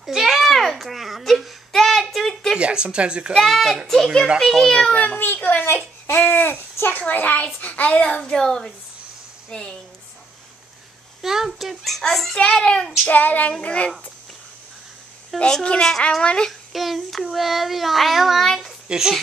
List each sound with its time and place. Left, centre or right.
0.0 s babbling: centre
1.7 s a sound: centre
2.6 s speech: centre
3.3 s a child's voice: centre
4.8 s a child's voice: centre
5.2 s a child's voice: left
8.0 s a woman's voice: centre
11.2 s a child's voice: centre
12.4 s a child's voice: centre
13.0 s a child's voice: left
15.3 s a child's voice: centre
16.2 s a woman's voice: centre
16.7 s a child's voice: centre